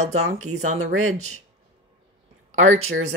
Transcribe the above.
Donkeys on the ridge. Archers.